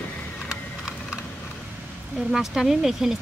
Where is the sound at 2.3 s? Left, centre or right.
Centre.